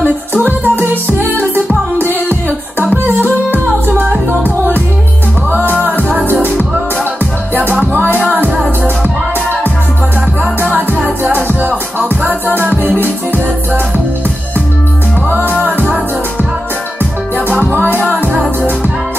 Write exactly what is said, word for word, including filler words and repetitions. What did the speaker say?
Mais je pourrais t'afficher, mais c'est pas mon délire. D'après les rumeurs, tu m'as eu dans ton lit. Oh, dja dja, y'a pas moyen, dja dja. J'suis pas ta cata, dja dja, genre en katana, baby, tu dettes ça. Oh, dja dja, y'a pas moyen, dja dja.